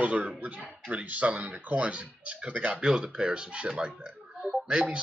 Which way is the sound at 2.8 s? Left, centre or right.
Centre.